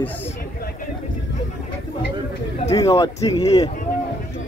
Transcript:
Doing our thing here.